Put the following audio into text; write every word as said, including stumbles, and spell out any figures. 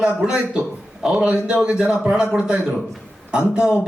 ಗುಣ ಇತ್ತು. ಅವರ ಹಿಂದೆ ಹೋಗಿ ಜನ ಪ್ರಾಣ ಕೊಡ್ತಾ ಇದ್ರು. ಅಂತ ಒಬ್ಬ.